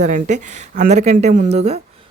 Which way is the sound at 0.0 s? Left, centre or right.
Right.